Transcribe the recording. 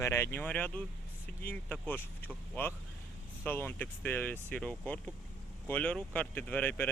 Переднього ряду сидінь, також в чохлах, салон текстиль сірого кольору, карти дверей.